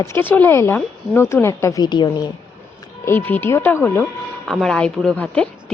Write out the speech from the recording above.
আজকে চলে এলাম নতুন একটা ভিডিও নিয়ে। এই ভিডিওটা হলো আমার আইবুড়ো ভাতের।